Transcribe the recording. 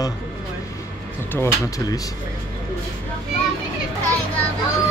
Das dauert natürlich.